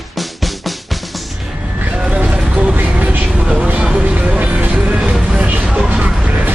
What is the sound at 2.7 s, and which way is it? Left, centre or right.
Vehicle, right.